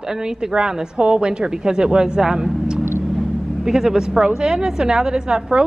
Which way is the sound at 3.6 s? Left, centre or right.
Centre.